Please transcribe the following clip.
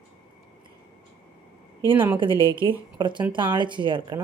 ഇനി നമുക്കിതിലേക്ക് കുറച്ചൊന്ന് താളിച്ച് ചേർക്കണം.